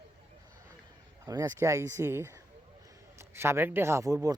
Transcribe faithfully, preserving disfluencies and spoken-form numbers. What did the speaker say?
আমি আজকে আইছি সাবেক ডেকাপুর।